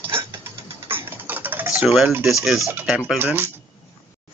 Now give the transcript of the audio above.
So well, this is Temple Run.